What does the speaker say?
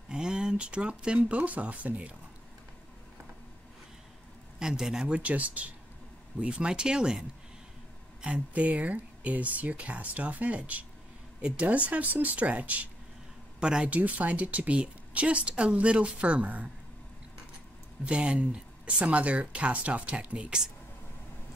And drop them both off the needle. And then I would just weave my tail in. And there is your cast off edge. It does have some stretch, but I do find it to be just a little firmer than some other cast off techniques.